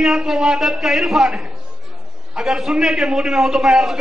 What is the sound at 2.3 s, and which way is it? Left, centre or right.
A man's voice, centre.